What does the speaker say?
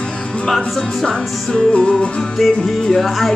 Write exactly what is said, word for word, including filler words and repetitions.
Mal zum Tanz zu dem hier.